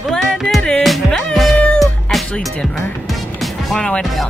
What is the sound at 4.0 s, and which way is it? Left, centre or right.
Music, centre.